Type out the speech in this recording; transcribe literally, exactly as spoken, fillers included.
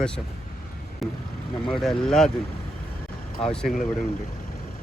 വശം നമ്മളുടെ എല്ലാ ഇതിനും ആവശ്യങ്ങളും ഇവിടെ ഉണ്ട്.